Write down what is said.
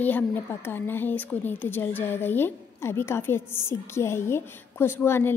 ये हमने पकाना है इसको, नहीं तो जल जाएगा ये। अभी काफ़ी अच्छा सिक गया है, ये खुशबू आने।